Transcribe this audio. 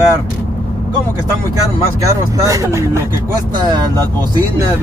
¿Cómo que está muy caro? Más caro está lo que cuesta las bocinas.